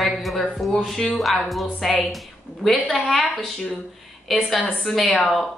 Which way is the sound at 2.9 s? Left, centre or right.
Left.